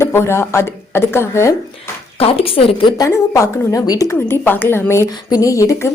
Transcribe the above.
போறா. அதுக்காக கார்த்திக் சாருக்கு தனவை பார்க்கணுன்னா வீட்டுக்கு வந்து பார்க்கலாமே, பின்ன எதுக்கு?